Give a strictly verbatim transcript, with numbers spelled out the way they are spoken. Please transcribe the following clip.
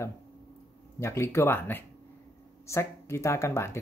Nhạc lý cơ bản này, sách guitar căn bản.